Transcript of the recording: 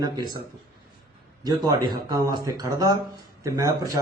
ایہناں کیساں توں۔ جے تہاڈے حقاں واسطے کھڑدا تے میں۔